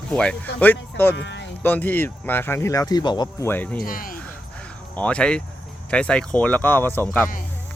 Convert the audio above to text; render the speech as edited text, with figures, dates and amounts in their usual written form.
ป่วยเฮ้ยต้นที่มาครั้งที่แล้วที่บอกว่าป่วยนี่ ใช่ อ๋อใช้ไซโคนแล้วก็ผสมกับ ใช่